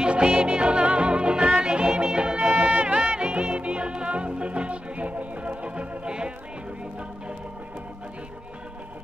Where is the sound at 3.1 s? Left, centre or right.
Right.